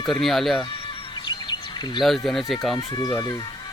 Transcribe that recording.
करणी आल्या की लस देण्याचे काम सुरू झाले.